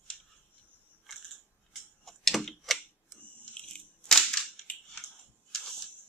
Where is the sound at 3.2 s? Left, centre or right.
Left.